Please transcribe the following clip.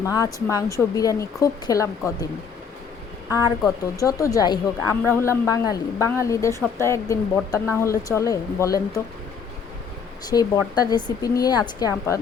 মাছ, মাংস, বিরিয়ানি খুব খেলাম কদিন, আর কত যত যাই হোক আমরা হলাম বাঙালি। বাঙালিদের সপ্তাহে একদিন ভর্তা না হলে চলে বলেন তো? সেই ভর্তার রেসিপি নিয়ে আজকে।